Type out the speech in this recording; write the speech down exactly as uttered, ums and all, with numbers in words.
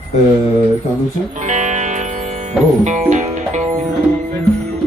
Euh, t'as un autre son? Oh.